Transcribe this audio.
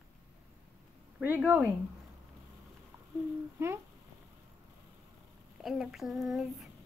Where are you going? Hmm? Philippines.